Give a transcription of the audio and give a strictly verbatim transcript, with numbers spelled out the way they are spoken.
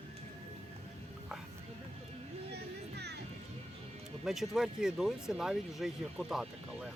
От на четвертій доливці навіть вже гіркота така легка.